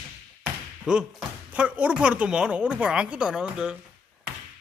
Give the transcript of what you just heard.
더. 팔, 오른팔은 또 뭐하노? 오른팔 아무것도 안 하는데.